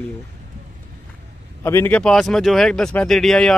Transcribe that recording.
अब इनके पास में जो है 1035 DI।